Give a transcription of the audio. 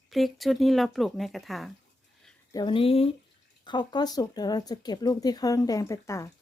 พริกชุดนี้เราปลูกในกระถาง เดี๋ยววันนี้เขาก็สุกเดี๋ยวเราจะเก็บลูกที่เขาแดงไปตาก